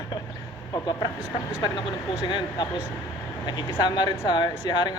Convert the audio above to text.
Magpa-practice-practice pa rin ako ng pose ngayon. Tapos nakikisama rin sa si Haring.